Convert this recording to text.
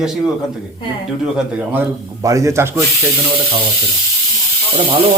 আসি ওখান থেকে, ডিউটি ওখান থেকে। আমাদের বাড়ি যে চাষ করেছি সেই ধন্যবাদ খাওয়া হচ্ছে না, ওটা ভালো।